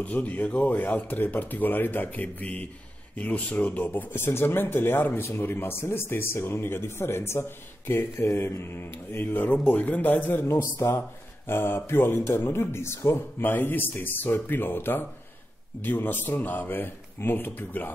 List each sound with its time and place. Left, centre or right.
0.0 s a man's voice: left
10.6 s speech: left
11.0 s speech: left
12.7 s speech: left
13.4 s speech: left